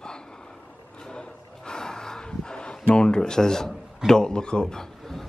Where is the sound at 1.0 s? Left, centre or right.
Left.